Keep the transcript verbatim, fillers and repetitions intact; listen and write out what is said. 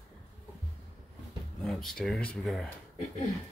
Upstairs we got a